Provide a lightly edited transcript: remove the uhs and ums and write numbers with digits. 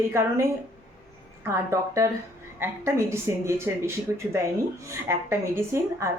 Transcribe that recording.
এই কারণে। আর ডক্টর একটা মেডিসিন দিয়েছে, বেশি কিছু দেয়নি, একটা মেডিসিন আর।